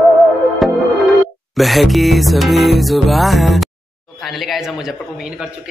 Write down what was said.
बहकी सभी जुबां है। तो फाइनली गाइस हम मुजफ्फरपुर में इन कर चुके।